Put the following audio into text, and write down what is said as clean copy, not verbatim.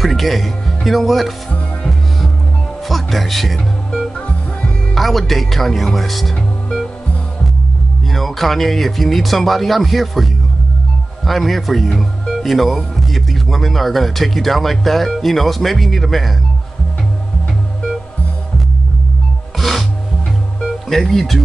Pretty gay. You know what? Fuck that shit. I would date Kanye West. You know, Kanye, if you need somebody, I'm here for you. I'm here for you. You know, if these women are going to take you down like that, you know, maybe you need a man. Maybe you do.